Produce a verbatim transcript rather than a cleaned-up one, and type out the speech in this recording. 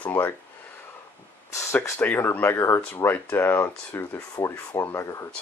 From like six to eight hundred megahertz right down to the forty-four megahertz.